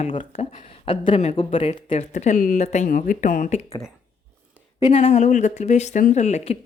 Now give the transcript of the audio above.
ಗೊರ್ಕ ಅದ್ರ ಮೇ ಗೊಬ್ಬರ ಎಡ್ತು ಎಡ್ತಿಟ್ಟು ಎಲ್ಲ ತೆಂಗೋಗಿ ಇಟ್ಟೋಂಟು ಇಕ್ಕಡೆ. പിന്നെ ഞങ്ങൾ ഉൽಗത്തിൽ വേസ്റ്റ് ಅಂದ್ರೆಲ್ಲ.